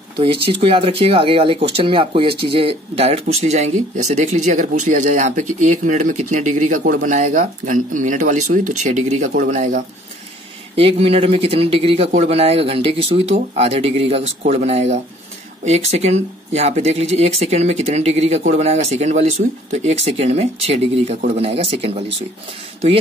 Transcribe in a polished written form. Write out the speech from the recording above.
तो इस चीज को याद रखिएगा, आगे वाले क्वेश्चन में आपको ये चीजें डायरेक्ट पूछ ली जाएंगी। जैसे देख लीजिए, अगर पूछ लिया जाए यहाँ पे कि 1 मिनट में कितने डिग्री का कोण बनाएगा मिनट वाली सुई, तो 6 डिग्री का कोण बनाएगा। 1 मिनट में कितने डिग्री का कोण बनाएगा घंटे की सुई, तो आधे डिग्री का कोण बनाएगा। 1 सेकंड, यहाँ पे देख लीजिए, 1 सेकंड में कितने डिग्री का कोण बनाएगा सेकंड वाली सुई, तो 1 सेकंड में 6 डिग्री का कोण बनाएगा सेकंड वाली सुई। तो ये।